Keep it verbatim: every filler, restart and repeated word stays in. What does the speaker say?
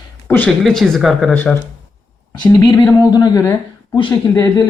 Bu şekilde çizdik arkadaşlar. Şimdi bir birim olduğuna göre bu şekilde edelim.